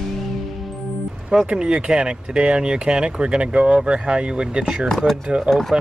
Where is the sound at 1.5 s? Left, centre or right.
Right.